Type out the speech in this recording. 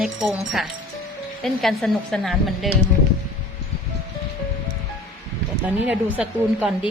ในกรงค่ะ เล่นกันสนุกสนานเหมือนเดิม แต่ตอนนี้เราดูสตูลก่อนดี